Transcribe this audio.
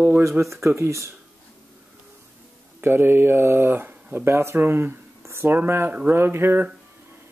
Always with the cookies. Got a bathroom floor mat rug here.